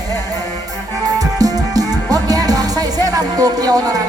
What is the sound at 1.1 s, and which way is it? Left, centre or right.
Music, right.